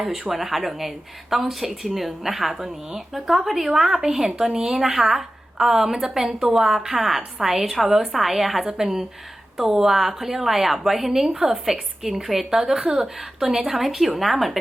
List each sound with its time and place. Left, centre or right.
0.0 s a woman's voice: centre
12.5 s a woman's voice: centre
12.8 s speech: right
13.7 s speech: centre